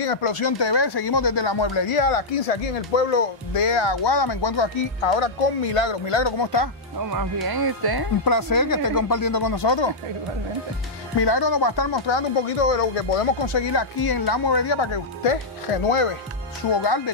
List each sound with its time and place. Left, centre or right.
0.0 s speech: left
7.0 s speech: right
8.2 s speech: left
11.1 s speech: left
13.6 s speech: left
16.8 s speech: left